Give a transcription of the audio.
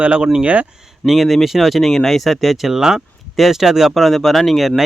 அதெல்லாம் கூட நீங்கள் இந்த மிஷினை வச்சு நீங்கள் நைஸாக தேய்ச்சிடலாம். தேய்ச்சிட்டு அதுக்கப்புறம் வந்து பார்த்தீங்கன்னா நீங்கள்.